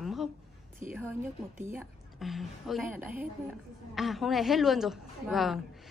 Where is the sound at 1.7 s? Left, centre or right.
Centre.